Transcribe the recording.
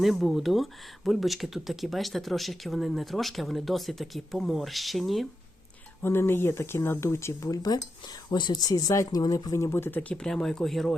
Не буду. Бульбочки тут такі, бачите, трошечки вони не трошки, а вони досить такі поморщені. Вони не є такі надуті бульби. Ось оці задні, вони повинні бути такі прямо як огірочки.